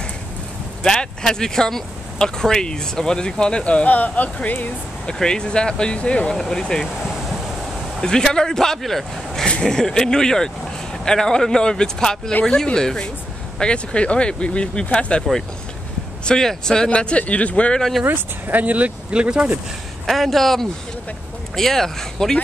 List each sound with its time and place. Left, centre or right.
0.8 s speech: centre
3.8 s speech: left
5.0 s speech: centre
6.3 s speech: centre
8.0 s speech: centre
16.3 s speech: centre
17.7 s speech: centre
18.0 s speech: right
20.1 s speech: centre